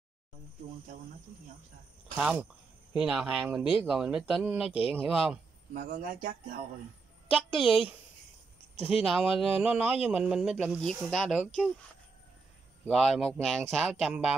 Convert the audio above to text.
Chuông châu nói chuyện nhau sao? Không, khi nào hàng mình biết rồi mình mới tính nói chuyện, hiểu không? Mà con gái chắc rồi. Chắc cái gì? Khi nào mà nó nói với mình mới làm việc người ta được chứ. Rồi 1630.